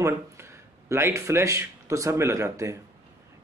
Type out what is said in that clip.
Light flash तो सब में लगाते हैं।